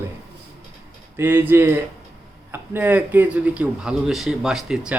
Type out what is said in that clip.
তো এই যে আপনাকে যদি কেউ ভালোবেসে বাসতে চায়।